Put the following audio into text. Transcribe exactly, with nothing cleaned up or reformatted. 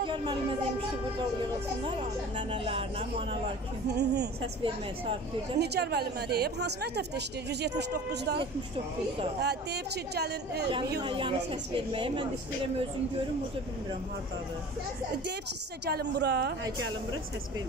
Nigar müəllimə demişdi burada yığılsınlar nənələrlə, analar ki, səs verməyə saat birdə. Nigar müəllimə deyib, hansı məktəbdə işləyir? yüz yetmiş doqquzda? yetmiş doqquzda. Hə, deyib ki, gəlin... E, gəlin, yəni səs verməyə. Mən də istəyirəm özüm görüm, o da bilmirəm hardadır. Deyib ki, sizə gəlin bura. Hə, gəlin bura səs verməyə.